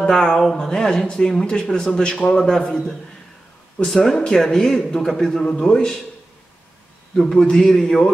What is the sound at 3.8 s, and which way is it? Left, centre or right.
A man's voice, centre.